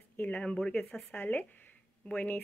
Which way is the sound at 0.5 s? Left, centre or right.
Centre.